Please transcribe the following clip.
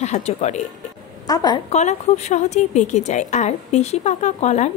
সাহায্য করে। আবার কলা খুব সহজেই পেকে যায়, আর বেশি পাকা কলার